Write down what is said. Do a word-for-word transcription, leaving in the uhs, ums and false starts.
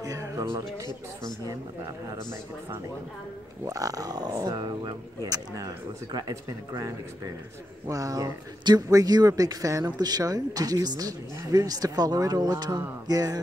Yeah. Got a lot of tips from him about how to make it funny. Wow. So, um, yeah, no, it was a great, it's been a grand experience. Wow. Yeah. Do, were you a big fan of the show? Did you used to, yeah, you used to follow it all the time? Yeah.